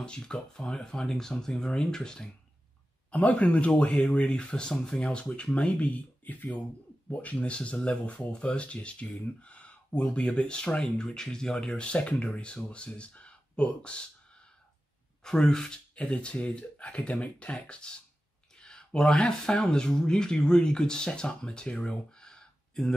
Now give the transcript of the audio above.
You've got finding something very interesting. I'm opening the door here really for something else which maybe, if you're watching this as a level 4 first year student, will be a bit strange, which is the idea of secondary sources, books, proofed, edited academic texts. What I have found, there's usually really good setup material in the